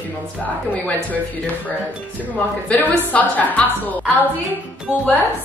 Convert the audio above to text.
Few months back, and we went to a few different supermarkets, but it was such a hassle. Aldi, Woolworths.